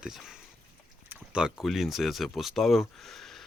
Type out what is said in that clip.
Так, колінце я це поставив.